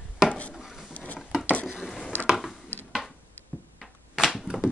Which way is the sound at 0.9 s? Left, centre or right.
Left.